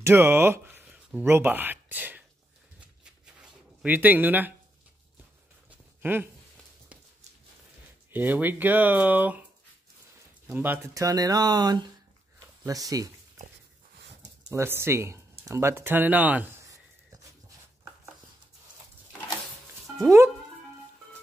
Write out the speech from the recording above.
The robot. What do you think, Nuna? Hmm? Here we go. I'm about to turn it on. Let's see. Let's see. I'm about to turn it on. Whoop.